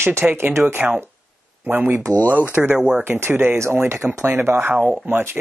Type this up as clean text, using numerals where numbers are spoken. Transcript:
Should take into account when we blow through their work in 2 days only to complain about how much.